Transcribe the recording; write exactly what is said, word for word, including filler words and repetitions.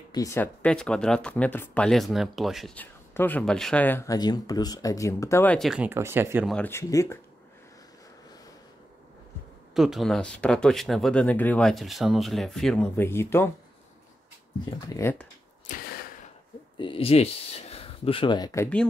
пятьдесят пять квадратных метров полезная площадь. Тоже большая, один плюс один. Бытовая техника вся фирма Арчелик. Тут у нас проточный водонагреватель в санузле фирмы Вегито. Всем привет. Здесь душевая кабина.